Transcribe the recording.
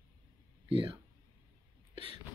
Yeah.